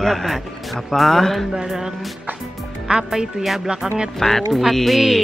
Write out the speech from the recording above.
Apa? Jalan bareng. Apa itu ya belakangnya tuh? Fatui.